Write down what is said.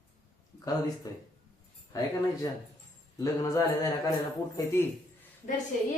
कसं दिसतोय? आहे का नाही छान? लग्न झाल्या झाल्या काल्याला पोट काय ती. दर्शे.